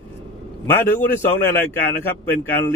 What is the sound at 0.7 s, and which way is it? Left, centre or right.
A man's voice, centre.